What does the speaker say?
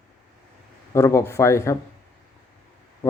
ระบบไฟครับ